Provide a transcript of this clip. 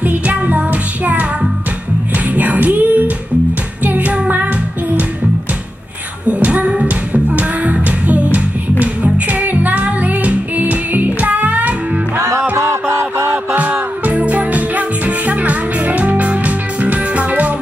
你家楼下有一间圣玛丽，我问玛丽，你要去哪里？来，八八八八八。如果你要去圣玛丽，帮我。